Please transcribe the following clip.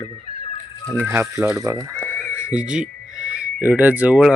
आणि हा प्लॉट बघा, ही जी एवढ्या जवळ.